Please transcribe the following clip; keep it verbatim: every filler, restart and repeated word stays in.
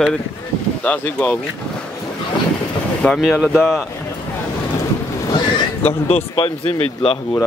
Das igual, viu? Pra mim ela dá, dá uns dois palmos e meio de largura.